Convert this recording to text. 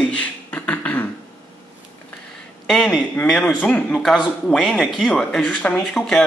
N menos 1, no caso o N aqui, ó, é justamente o que eu quero.